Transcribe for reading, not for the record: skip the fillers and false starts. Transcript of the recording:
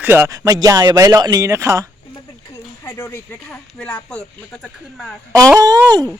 เขือมายายไว้เลาะนี้นะคะ นี่มันเป็นคือไฮดรอลิกนะคะ เวลาเปิดมันก็จะขึ้นมาค่ะ โอ้